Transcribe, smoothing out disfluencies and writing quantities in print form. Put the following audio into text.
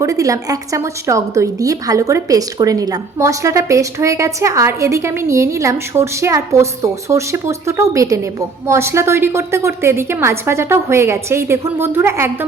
করে দিলাম 1 চামচ টক দই, দিয়ে ভালো করে পেস্ট করে নিলাম। মশলাটা পেস্ট হয়ে গেছে। আর এদিকে আমি নিয়ে নিলাম সর্ষে আর পোস্ত। সর্ষে পোস্তটাও বেটে নেব। মশলা তৈরি করতে করতে এদিকে মাছ ভাজাটাও হয়ে গেছে। এই দেখুন বন্ধুরা, একদম।